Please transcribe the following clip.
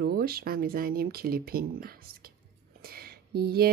روش و می‌زنیم clipping mask. یه.